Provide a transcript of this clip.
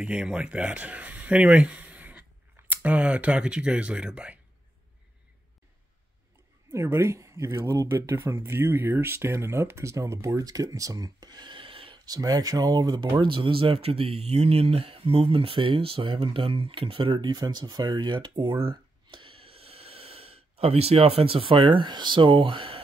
Game like that. Anyway, talk at you guys later. Bye. Hey everybody, give you a little bit different view here, standing up, because now the board's getting some action all over the board. So this is after the Union movement phase, so I haven't done Confederate defensive fire yet, or obviously offensive fire. So